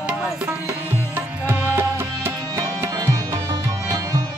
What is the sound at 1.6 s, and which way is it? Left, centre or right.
Music, right.